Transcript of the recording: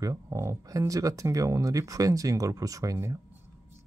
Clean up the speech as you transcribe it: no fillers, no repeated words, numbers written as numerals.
Hands 같은 경우는 leaf hands인 걸 볼 수가 있네요.